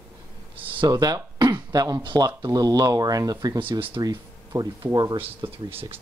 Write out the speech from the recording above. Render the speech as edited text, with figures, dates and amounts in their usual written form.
So that one plucked a little lower, and the frequency was 344 versus the 360.